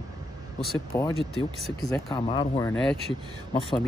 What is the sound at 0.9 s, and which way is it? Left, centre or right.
Speech, centre.